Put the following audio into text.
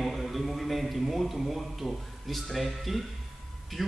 Dei movimenti molto molto ristretti, più.